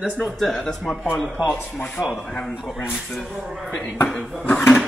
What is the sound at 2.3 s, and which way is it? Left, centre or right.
Speech, centre.